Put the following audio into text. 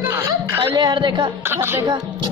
पहले हर देखा, हर देखा।